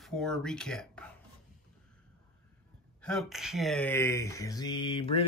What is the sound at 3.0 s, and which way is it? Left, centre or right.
Speech, centre.